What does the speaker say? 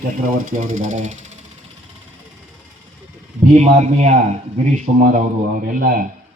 ಚಕ್ರವರ್ತಿ ಅವರಿದ್ದಾರೆ, ಭೀಮ್ ಆರ್ಮಿಯ ಗಿರೀಶ್ ಕುಮಾರ್ ಅವರು, ಅವರೆಲ್ಲ.